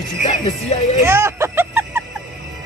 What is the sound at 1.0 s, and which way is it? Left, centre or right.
Music, centre.